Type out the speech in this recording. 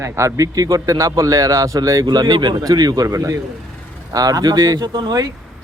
আর বিক্রি করতে না পারলে এরা আসলে এগুলা নিবে না, চুরিও করবে না। আর যদি সচেতন হই।